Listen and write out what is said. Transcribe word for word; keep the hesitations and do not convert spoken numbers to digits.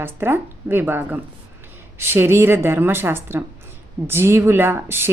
శాస్త్ర విభాగం. శరీర ధర్మశాస్త్రం జీవుల.